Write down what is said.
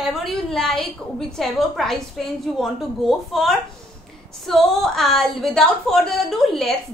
You like, whichever price range you want to go for. So without further ado, let's